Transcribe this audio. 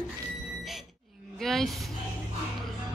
Guys.